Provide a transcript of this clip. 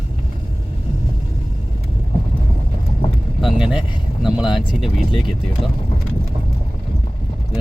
അങ്ങനെ നമ്മൾ ആൻസീന്റെ വീട്ടിലേക്ക് എത്തി കേട്ടോ. ഇത്.